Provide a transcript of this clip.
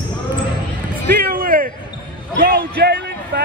Steal it! Go, Jalen!